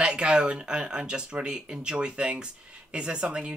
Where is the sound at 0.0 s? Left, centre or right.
Centre.